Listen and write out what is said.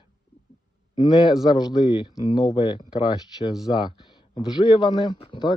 Не завжди нове краще за вживане. Так?